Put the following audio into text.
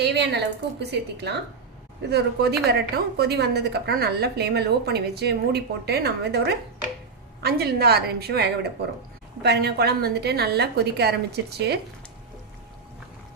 தேவையான அளவுக்கு உப்பு சேர்த்திக்கலாம். இது ஒரு கொதி வரட்டும். கொதி வந்ததுக்கப்புறம் நல்லா ஃப்ளேமை லோ பண்ணி வச்சு மூடி போட்டு நம்ம இதை ஒரு 5லேருந்து 6 நிமிஷம் வேக விட போகிறோம். பாருங்கள், குழம்பு வந்துட்டு நல்லா கொதிக்க ஆரம்பிச்சிருச்சு.